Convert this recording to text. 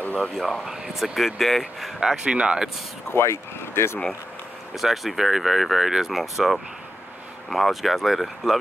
I love y'all. It's a good day. Actually, not. It's quite dismal. It's actually very, very, very dismal. So I'm gonna holler at you guys later. Love.